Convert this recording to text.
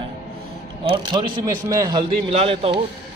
और थोड़ी सी मैं इसमें हल्दी मिला लेता हूँ।